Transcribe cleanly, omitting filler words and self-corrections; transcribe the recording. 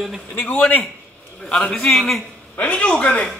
Ini gua nih. Ada di sini. Nah, ini juga nih.